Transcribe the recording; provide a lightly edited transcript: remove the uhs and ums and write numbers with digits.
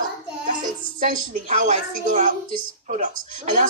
That's essentially how I figure out these products. And that's